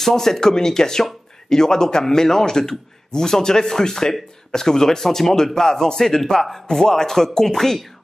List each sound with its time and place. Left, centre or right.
0.0 s speech: centre